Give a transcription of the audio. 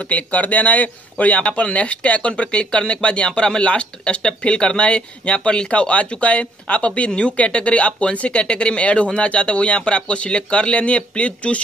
Click कर देना है और यहाँ पर नेक्स्ट के आइकन पर क्लिक करने के बाद यहाँ पर हमें last step fill करना है। यहाँ पर लिखा आ चुका है। आप अभी न्यू कैटेगरी, आप कौन सी कैटेगरी में ऐड होना चाहते हो वो यहाँ पर आपको सिलेक्ट कर लेनी है। Please choose.